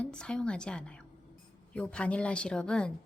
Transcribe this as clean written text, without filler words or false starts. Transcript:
사용하지 않아요. 요 바닐라 시럽은